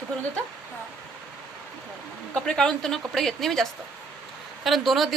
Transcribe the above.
भरून देतो. कपडे काढून तो ना, कपडे घेत नाही मी जास्त, कारण दोन.